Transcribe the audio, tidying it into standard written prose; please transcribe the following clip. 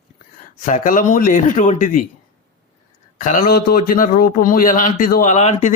సకలము లేనటువంటిది. కలలో తోచిన రూపము ఎలాంటిదో అలాంటిది.